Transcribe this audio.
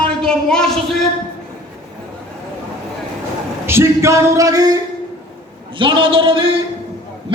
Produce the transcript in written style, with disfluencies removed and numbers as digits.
সম্মানিত মহাসচিব, শিক্ষানুরাগী, জনদরদী।